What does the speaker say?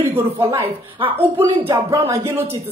Rigoro for life are opening their brown and yellow teeth.